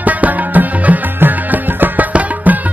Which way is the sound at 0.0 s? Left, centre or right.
Right.